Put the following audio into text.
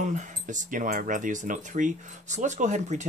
This is again why I'd rather use the Note 3. So let's go ahead and pretend.